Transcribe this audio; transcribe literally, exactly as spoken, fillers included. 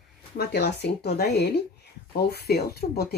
Matelacei toda ele, com o feltro, botei.